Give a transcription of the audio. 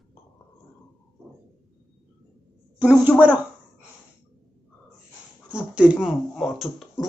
तूने मुझे मारा? तेरी माँ।